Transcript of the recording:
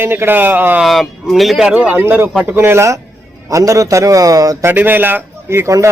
ఇక్కడ నిలిపారు. అందరూ పట్టుకునేలా, అందరూ తడిమేలా ఈ కొండ.